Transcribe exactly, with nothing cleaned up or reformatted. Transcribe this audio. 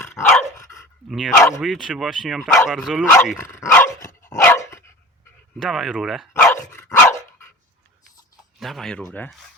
nie lubi, czy właśnie ją tak bardzo lubi. Dawaj rurę. Dawaj rurę.